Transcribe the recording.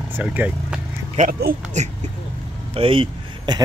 It's okay. Oh. Hey.